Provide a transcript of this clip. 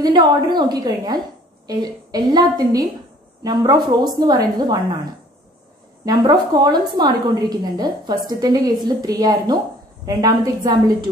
ഇതിന്റെ ഓർഡർ നോക്കിക്കഴിഞ്ഞാൽ എല്ലാത്തിന്റെയും number of rows എന്ന് പറയുന്നത് 1 ആണ്. Number of columns മാറിക്കൊണ്ടിരിക്കുന്നുണ്ട്. ഫസ്റ്റത്തിന്റെ കേസിൽ 3 ആയിരുന്നു, രണ്ടാമത്തെ എക്സാമ്പിൾ 2.